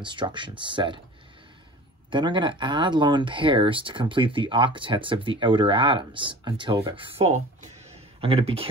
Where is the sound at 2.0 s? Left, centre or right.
Centre.